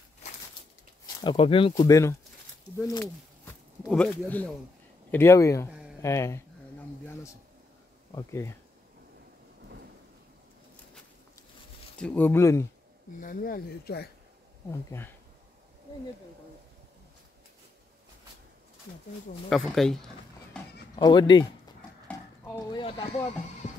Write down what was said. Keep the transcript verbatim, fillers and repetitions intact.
Akɔpem kube no. Kube no. Kube dua bi na ɛwɔ no. Edua wei no. Ɛɛ. Nam dua no so. Okay. Ti woblo ni. Nnanua na etwa. Okay. Kafuka yi. Ɔwɔ de. Ɔwɔ yɛ ɔda bɔɔdo.